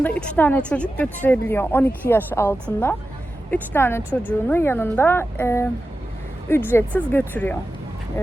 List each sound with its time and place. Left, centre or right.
0.0 s a woman's voice: centre